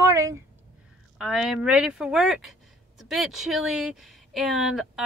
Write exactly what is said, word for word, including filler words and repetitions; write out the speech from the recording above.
Morning. I'm ready for work. It's a bit chilly and